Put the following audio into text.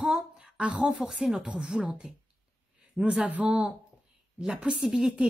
À renforcer notre volonté. Nous avons la possibilité.